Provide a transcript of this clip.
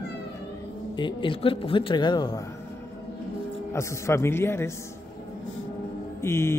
El cuerpo fue entregado a sus familiares y